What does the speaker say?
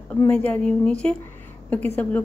अब मैं जा रही हूँ नीचे क्योंकि सब लोग।